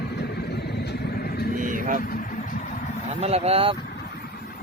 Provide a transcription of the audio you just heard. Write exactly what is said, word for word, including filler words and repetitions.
นี่ครับ มามาแล้วครับ